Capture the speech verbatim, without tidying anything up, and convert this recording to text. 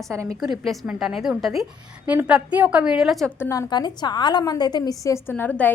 సరే మీకు రిప్లేస్మెంట్ అనేది ఉంటుంది. నేను ప్రతి ఒక్క వీడియోలో చెప్తున్నాను, కానీ చాలామంది అయితే మిస్ చేస్తున్నారు. దయ.